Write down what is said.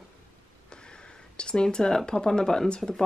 Just need to pop on the buttons for the